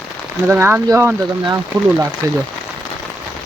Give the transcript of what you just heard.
અને તમે આમ જોવો ને તો તમને આમ ખુલ્લું લાગશે જો.